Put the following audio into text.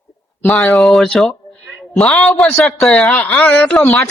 માયો છો મા ઉપર શક કરે. આ એટલો માથા.